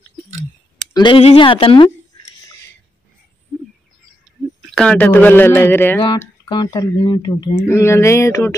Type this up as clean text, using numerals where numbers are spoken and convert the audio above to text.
देख जी हाथन में कांटा तो गला लग रहा है। कांटा नहीं टूट रहे। टूट।